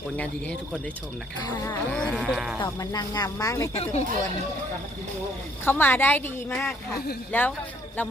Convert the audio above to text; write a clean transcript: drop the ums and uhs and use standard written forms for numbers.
ผลงานดีๆให้ทุกคนได้ชมนะคะ ค่ะ ตอบมันนางงามมากเลยค่ะทุกคน เขามาได้ดีมากค่ะ แล้วเรา